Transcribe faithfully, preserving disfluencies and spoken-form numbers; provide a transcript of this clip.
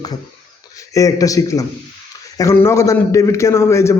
খাত। এই একটা শিখলাম। এখন নগদান ডেবিট কেন হবে? এই যে।